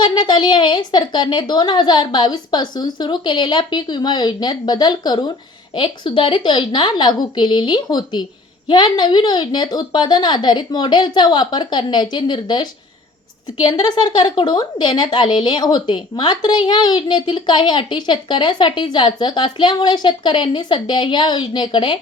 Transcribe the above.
करण्यात आली आहे. सरकारने 2022पासून सुरू केलेल्या पीक विमा योजनेत बदल करून एक सुधारित योजना लागू केलेली होती. ह्या नवीन योजनेत उत्पादन आधारित मॉडेलचा वापर करण्याचे निर्देश केंद्र सरकारकडून देण्यात आलेले होते. मात्र ह्या योजनेतील काही अटी शेतकऱ्यांसाठी जाचक असल्यामुळे शेतकऱ्यांनी सध्या ह्या योजनेकडे.